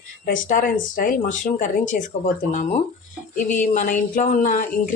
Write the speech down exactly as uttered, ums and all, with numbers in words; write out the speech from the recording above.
Restaurant style mushroom కర్రీని చేసుకోబోతున్నాము. ఇవి మన ఇంట్లో ఉన్న ఇంగ్రీ.